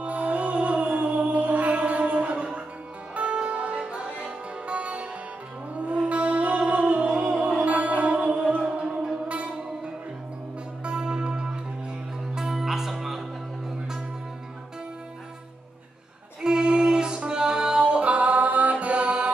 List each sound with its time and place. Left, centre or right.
0.0 s music: right
6.0 s music: right
10.8 s music: right
12.4 s music: centre
16.4 s music: right